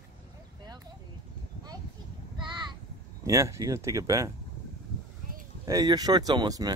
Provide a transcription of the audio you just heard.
I take a bath. Yeah, you gotta take a bath. Hey, your shorts almost messed.